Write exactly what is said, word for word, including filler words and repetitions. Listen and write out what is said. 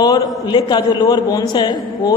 और लेग का जो लोअर बोन्स है वो।